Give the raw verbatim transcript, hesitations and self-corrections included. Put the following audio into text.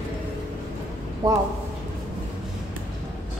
Wow.